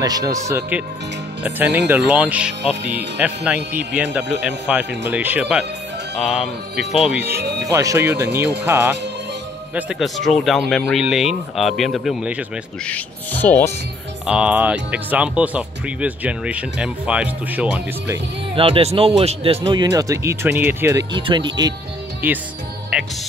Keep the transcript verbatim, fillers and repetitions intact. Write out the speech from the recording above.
National Circuit, attending the launch of the F ninety B M W M five in Malaysia. But um, before we before I show you the new car, let's take a stroll down memory lane. Uh, B M W Malaysia has managed to source uh, examples of previous generation M fives to show on display. Now, there's no there's no unit of the E twenty-eight here. The E twenty-eight is